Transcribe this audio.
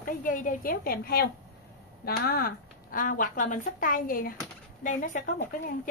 Cái dây đeo chéo kèm theo đó, hoặc là mình xách tay gì nè, đây nó sẽ có một cái ngăn.